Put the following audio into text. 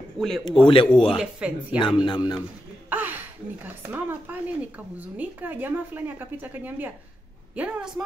Ule ua, Ule ua. Ile fence yani. Naam. Nikasimama pale nikahuzunika. Jamaa fulani akapita akaniambia, yaani unasimama.